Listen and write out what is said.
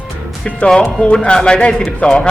12 คูณอะไรได้ 42 คร